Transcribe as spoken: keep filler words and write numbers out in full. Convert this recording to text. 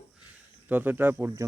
ততটা পর্যন্ত।